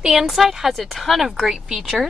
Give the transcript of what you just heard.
The inside has a ton of great features.